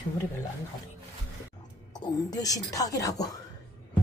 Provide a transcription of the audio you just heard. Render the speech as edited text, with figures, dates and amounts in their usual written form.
물이 별로 안 나오네. 꽁 대신 닭이라고.